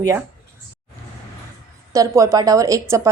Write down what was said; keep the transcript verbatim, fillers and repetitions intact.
तर पोळपाटावर एक चपाती.